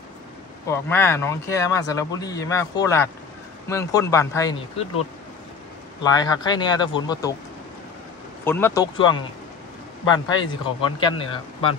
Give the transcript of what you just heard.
ออกมาหนองแค มาสระบุรี มาโคราช เมืองพล บ้านไผ่นี่คือรถหลายคัก ไคแน่แต่ฝนบ่ตก ฝนมาตกช่วงบ้านไผ่สิเข้าขอนแก่นนี่นะ บ้าน